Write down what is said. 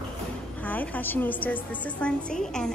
Hi fashionistas, this is Lindsay and